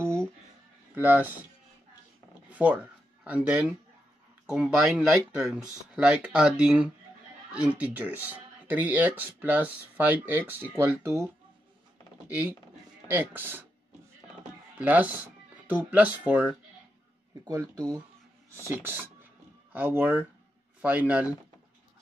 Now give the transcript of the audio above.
2 plus 4. And then combine like terms, like adding integers. 3x plus 5x equal to 8x plus 2 plus 4 equal to 6. Our final